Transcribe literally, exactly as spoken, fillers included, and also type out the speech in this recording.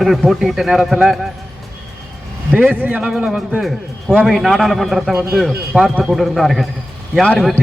போட்டியிட்ட நேரத்தில் தேசிய அளவில் வந்து கோவை நாடாளுமன்றத்தை வந்து பார்த்து கொண்டிருந்தார்கள். யார் வெற்றி.